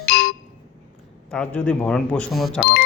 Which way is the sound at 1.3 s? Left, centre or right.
Centre.